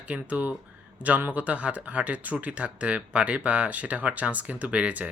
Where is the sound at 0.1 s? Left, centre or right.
Right.